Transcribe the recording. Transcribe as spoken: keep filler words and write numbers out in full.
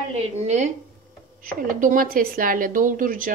Yerlerini şöyle domateslerle dolduracağım.